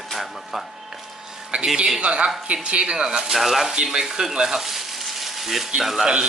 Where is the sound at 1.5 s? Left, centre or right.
Right.